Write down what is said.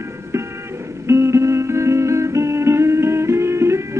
(no speech)